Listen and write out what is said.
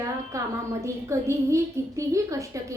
कामामध्ये कधीही कितीही कष्ट केले.